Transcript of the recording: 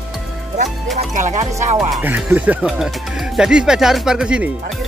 Lewat galangan sawah. Jadi sepeda harus parkir sini. Parkir.